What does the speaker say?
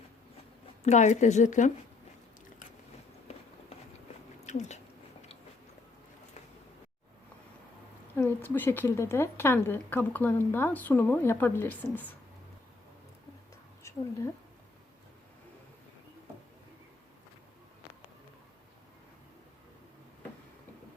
Gayet lezzetli. Evet. Evet, bu şekilde de kendi kabuklarında sunumu yapabilirsiniz. Evet, şöyle.